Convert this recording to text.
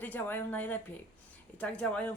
Działają najlepiej. I tak działają.